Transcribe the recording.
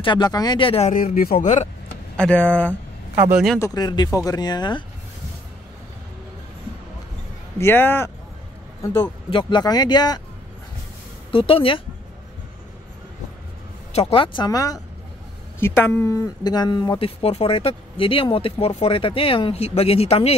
Kaca belakangnya dia ada rear defogger, ada kabelnya untuk rear defoggernya. Dia untuk jok belakangnya dia two tone ya, coklat sama hitam dengan motif perforated. Jadi yang motif perforatednya yang bagian hitamnya.